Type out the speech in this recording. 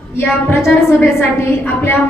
या प्रचार सभेसाठी आपल्या.